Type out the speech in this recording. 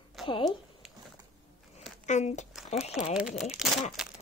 Okay. And, okay, I already opened that.